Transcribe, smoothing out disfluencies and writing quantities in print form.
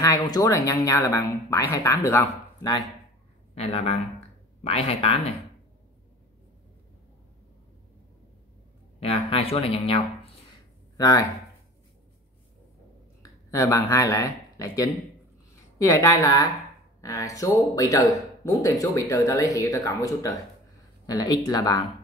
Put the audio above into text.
Hai con số này nhân nhau là bằng 728 được không? Đây, này là bằng 728 này. Hai số này nhân nhau. Rồi. Bằng 2 là 9. Như vậy đây là số bị trừ. Muốn tìm số bị trừ ta lấy hiệu ta cộng với số trừ. Đây là x là bằng.